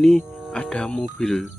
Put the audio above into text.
Ini ada mobil.